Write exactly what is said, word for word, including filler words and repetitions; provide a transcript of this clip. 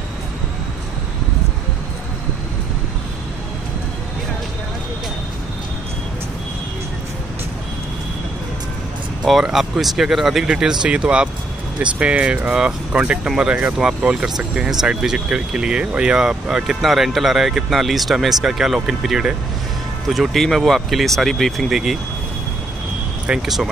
और आपको इसके अगर अधिक डिटेल्स चाहिए तो आप इसमें कॉन्टैक्ट नंबर रहेगा तो आप कॉल कर सकते हैं साइट विजिट के, के लिए, और या आ, कितना रेंटल आ रहा है, कितना लीज टर्म है, इसका क्या lock in period है, तो जो टीम है वो आपके लिए सारी ब्रीफिंग देगी। Thank you so much.